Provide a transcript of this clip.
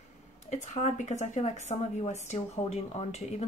It's hard because I feel like some of you are still holding on to, even